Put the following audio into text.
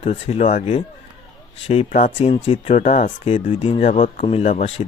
ছিল আগে, সেই প্রাচীন চিত্রটা আজকে 2 দিন যাবৎ কুমিল্লাবাসী।